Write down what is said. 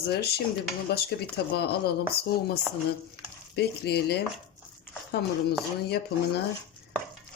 Hazır. Şimdi bunu başka bir tabağa alalım. Soğumasını bekleyelim. Hamurumuzun yapımına.